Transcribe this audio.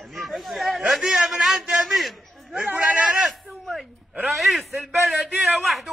هذه من عند امين، يقول على راس رئيس البلدية وحده.